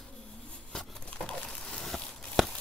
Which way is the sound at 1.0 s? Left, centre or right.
Left.